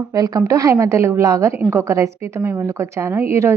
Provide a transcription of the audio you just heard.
Welcome to Hyma Telugu vlogger. ఇంకొక రెసిపీతో మేము ముందుకు వచ్చాను. ఈరోజు.